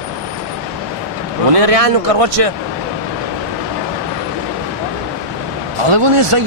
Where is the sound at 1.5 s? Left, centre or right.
Right.